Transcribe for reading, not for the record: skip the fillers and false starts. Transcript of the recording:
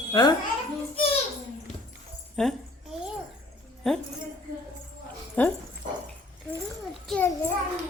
ഏ? ഏ? ഏ? ഏ?